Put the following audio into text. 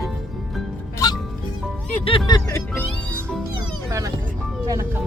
പിണക്കം.